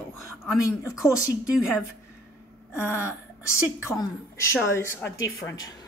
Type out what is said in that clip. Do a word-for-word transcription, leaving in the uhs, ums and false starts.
I mean, of course, you do have uh, sitcom shows are different.